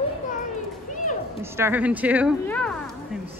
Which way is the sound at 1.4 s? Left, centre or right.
Centre.